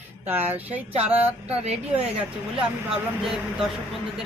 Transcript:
তা সেই চারাটা রেডি হয়ে গেছে বলে আমি ভাবলাম যে দর্শক বন্ধুদের।